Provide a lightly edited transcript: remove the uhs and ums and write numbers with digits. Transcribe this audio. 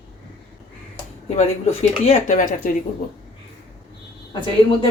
এবার এগুলো ফেটিয়ে একটা ব্যাটার তৈরি করব। আচ্ছা, এর মধ্যে।